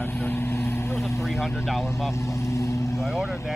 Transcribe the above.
It was a $300 muffler. So I ordered that.